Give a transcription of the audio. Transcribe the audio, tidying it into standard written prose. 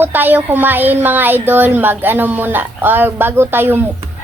Tayo kumain, mga idol, mag ano muna or bago tayo.